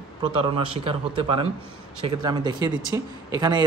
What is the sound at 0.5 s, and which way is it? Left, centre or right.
Speech, centre.